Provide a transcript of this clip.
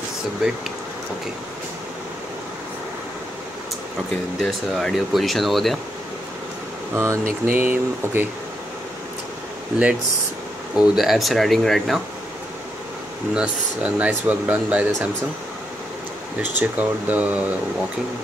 It's a bit okay. Okay, there's an ideal position over there. Nickname, okay. Let's, oh, the apps are adding right now. Nice work done by the Samsung. Let's check out the walking.